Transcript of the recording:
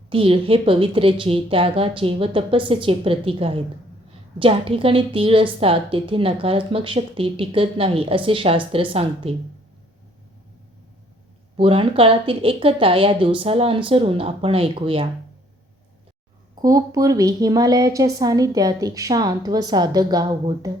तीळ हे पवित्रेचे, त्यागाचे व तपस्येचे प्रतीक आहेत. ज्या ठिकाणी तीळ असतात तेथे नकारात्मक शक्ती टिकत नाही असे शास्त्र सांगते. पुराण काळातील एक कथा या दिवसाला अनुसरून आपण ऐकूया. खूप पूर्वी हिमालयाच्या सानिध्यात एक शांत व साधं गाव होतं.